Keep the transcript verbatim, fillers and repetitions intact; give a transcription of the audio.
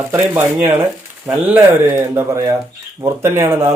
അത്രയും ഭംഗിയാണ്. നല്ല ഒരു എന്താ പറയാ, പുറത്ത് തന്നെയാണ്.